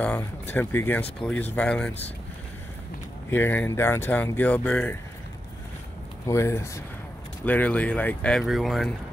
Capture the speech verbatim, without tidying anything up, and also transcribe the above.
Uh, Tempe Against Police Violence here in downtown Gilbert with literally like everyone.